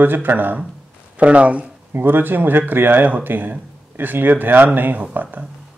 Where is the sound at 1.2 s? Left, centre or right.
Right.